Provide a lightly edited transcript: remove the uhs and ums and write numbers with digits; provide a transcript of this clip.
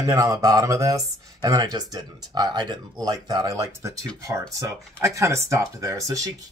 On the bottom of this, and then I just didn't. I didn't like that. I liked the two parts, so I kind of stopped there. So she